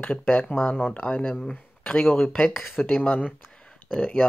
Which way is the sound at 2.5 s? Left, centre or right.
Centre.